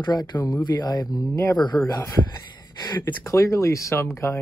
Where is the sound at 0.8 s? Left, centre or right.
Left.